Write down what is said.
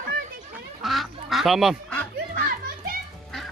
Tamam.